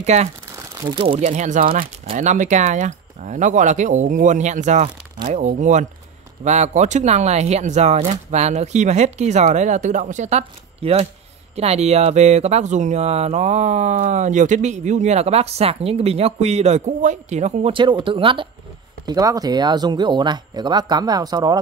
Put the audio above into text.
K một cái ổ điện hẹn giờ này. Đấy, 50k nhá. Đấy, nó gọi là cái ổ nguồn hẹn giờ. Đấy, ổ nguồn và có chức năng là hẹn giờ nhá, và nó khi mà hết cái giờ đấy là tự động sẽ tắt. Thì đây, cái này thì về các bác dùng nó nhiều thiết bị, ví dụ như là các bác sạc những cái bình ắc quy đời cũ ấy thì nó không có chế độ tự ngắt ấy, thì các bác có thể dùng cái ổ này để các bác cắm vào, sau đó là.